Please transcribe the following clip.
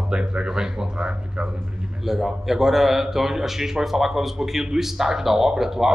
Da entrega vai encontrar aplicado no empreendimento. Legal. E agora, então, acho que a gente pode falar, Clóvis, um pouquinho do estágio da obra atual.